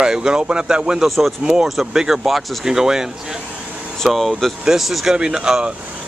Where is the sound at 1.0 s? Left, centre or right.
Centre.